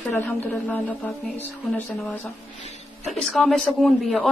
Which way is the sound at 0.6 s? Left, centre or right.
Left.